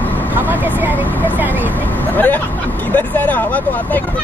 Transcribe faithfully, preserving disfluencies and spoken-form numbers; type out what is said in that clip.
हवा कैसे आ रही है, किधर से आ रही है? अरे किधर से आ रहा, हवा तो आता है।